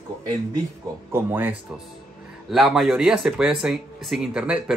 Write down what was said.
En disco como estos. La mayoría se puede sin internet, pero